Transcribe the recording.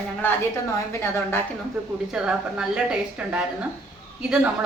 ഞങ്ങൾ ആദ്യത്തെ നോയമ്പിന് അത് ഉണ്ടാക്കി നോക്കി കുടിച്ചതാണ്. അപ്പം നല്ല ടേസ്റ്റ് ഉണ്ടായിരുന്നു. ഇത് നമ്മൾ.